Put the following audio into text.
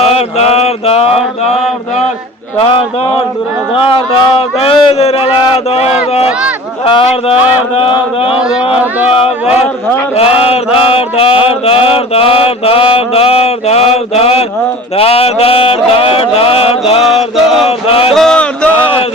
ধর ধর ধর ধর ধর ধর ধর ধর ধর ধর ধর ধর ধর ধর ধর ধর ধর ধর ধর ধর ধর ধর ধর ধর ধর ধর ধর ধর ধর ধর ধর ধর।